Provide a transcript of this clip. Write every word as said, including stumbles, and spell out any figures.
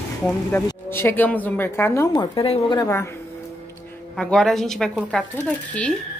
Fome que dá. Chegamos no mercado. Não, amor, peraí, eu vou gravar. Agora a gente vai colocar tudo aqui.